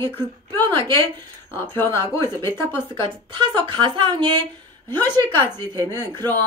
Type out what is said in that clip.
급변하게 변하고 이제 메타버스까지 타서 가상의 현실까지 되는 그런.